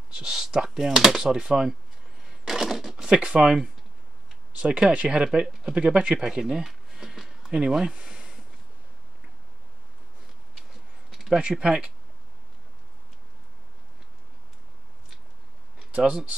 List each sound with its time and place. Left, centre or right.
0.1 s speech: centre
2.4 s a sound: centre
3.2 s speech: right
6.6 s a sound: centre
7.7 s speech: centre
11.1 s speech: centre
16.0 s speech: centre